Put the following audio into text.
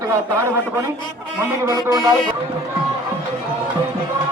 తాడు పట్టుకొని ముందుకు వెళుతూ ఉండాలి.